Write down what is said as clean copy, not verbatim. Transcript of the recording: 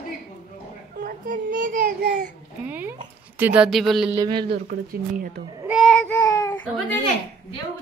मुझे नहीं दे दे। तेरी दादी पर ले ले, मेरे धोरै कड़ै चीनी है तो। दे दे। दे दे।